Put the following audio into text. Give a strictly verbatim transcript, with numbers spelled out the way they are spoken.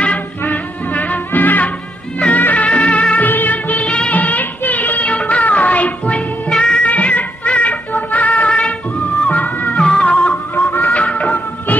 കിലുകിലേ ചിരിയുമായി പുന്നാരപ്പാട്ടുമായി.